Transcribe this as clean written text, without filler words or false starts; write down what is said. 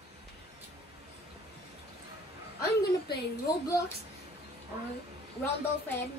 I'm gonna play Roblox on Randolph.